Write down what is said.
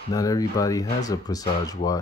Not everybody has a Presage watch.